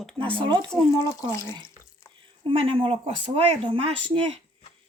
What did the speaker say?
На солодкому молокові. У мене молоко своє, домашнє.